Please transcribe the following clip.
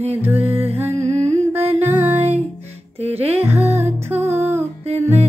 दुल्हन बनाए तेरे हाथों पे।